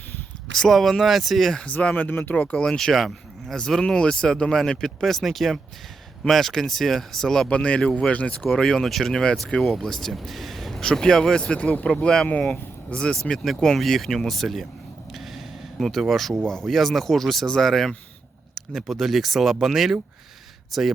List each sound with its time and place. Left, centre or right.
0.7 s speech: centre
1.6 s speech: left
2.5 s speech: centre
2.7 s speech: centre
7.5 s speech: left
8.5 s speech: centre
10.1 s a sound: centre
10.8 s speech: centre
12.3 s speech: left
13.7 s speech: centre
15.1 s snort: centre
15.8 s speech: centre
16.4 s speech: centre
16.6 s speech: centre